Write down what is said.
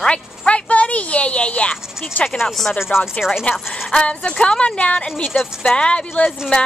Right, buddy? Yeah. He's checking out some other dogs here right now. So come on down and meet the fabulous